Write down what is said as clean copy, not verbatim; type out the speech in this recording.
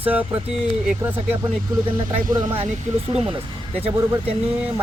प्रति एकरासाठी आपण 1 किलो त्यांना ट्रायकोडर्मा आणि 1 किलो सुडोमोनस, त्याच्याबरोबर त्यांनी.